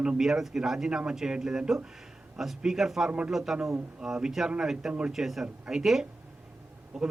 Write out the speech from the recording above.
బీఆర్ఎస్కి రాజీనామా చేయట్లేదంటూ స్పీకర్ ఫార్మాట్లో తను విచారణ వ్యక్తం కూడా చేశారు. అయితే ఒక